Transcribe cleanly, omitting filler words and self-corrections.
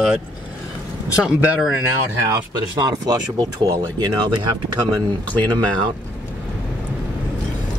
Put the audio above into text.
But something better in an outhouse, but it's not a flushable toilet. You know, they have to come and clean them out.